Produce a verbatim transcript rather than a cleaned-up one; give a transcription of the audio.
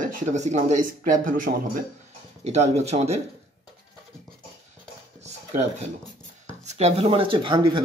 সেটা বেসিক্যালি আমাদের এই স্ক্র্যাপ ভ্যালু সমান হবে। এটা আসবে হচ্ছে আমাদের scrap value. Scrap value মানে হচ্ছে ভাঙড়ি ভ্যালু।